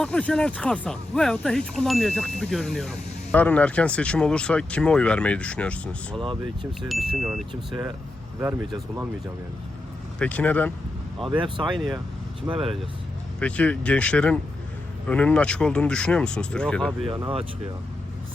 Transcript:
Farklı şeyler çıkarsa veyahut da hiç kullanmayacak gibi görünüyorum. Yarın erken seçim olursa kime oy vermeyi düşünüyorsunuz? Vallahi abi kimseye düşünmüyorum. Yani kimseye vermeyeceğiz, kullanmayacağım yani. Peki neden? Abi hepsi aynı ya. Kime vereceğiz? Peki gençlerin önünün açık olduğunu düşünüyor musunuz Türkiye'de? Yok abi ya, ne açık ya.